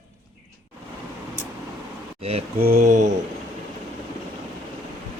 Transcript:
দেখো।